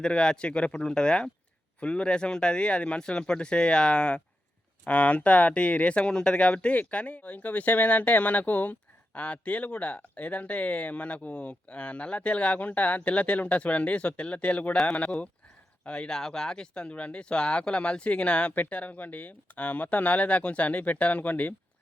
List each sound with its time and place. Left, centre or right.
0.0 s speech: centre